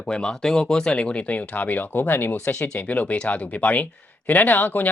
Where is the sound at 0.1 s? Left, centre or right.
Centre; by 2.3 s left.